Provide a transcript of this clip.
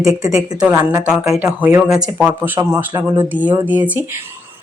দেখতে দেখতে তো রান্না তরকারিটা হয়েও গেছে, পরপর সব মশলাগুলো দিয়েও দিয়েছি।